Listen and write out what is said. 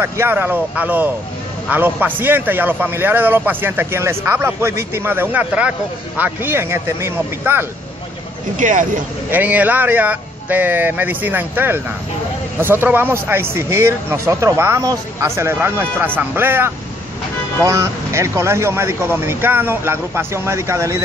Saquear a los pacientes y a los familiares de los pacientes. Quien les habla fue víctima de un atraco aquí en este mismo hospital. ¿En qué área? En el área de medicina interna. Nosotros vamos a exigir, nosotros vamos a celebrar nuestra asamblea con el Colegio Médico Dominicano, la Agrupación Médica de Líderes.